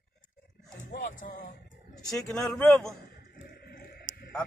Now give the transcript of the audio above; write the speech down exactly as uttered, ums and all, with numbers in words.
It's rock time. Chicken of the river. I